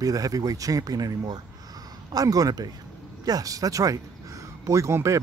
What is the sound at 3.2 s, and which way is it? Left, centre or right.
Speech, right.